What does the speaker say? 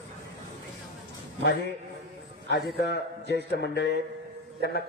माझे आज इथं ज्येष्ठ मंडळी आहेत, त्यांना.